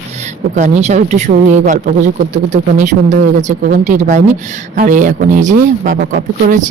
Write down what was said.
ওখানেই সব একটু শুয়ে গল্প গুজব করতে করতে ওখানেই সন্ধ্যা হয়ে গেছে, কখন টের পাইনি। আর এই এখন এই যে বাবা কফি করেছে।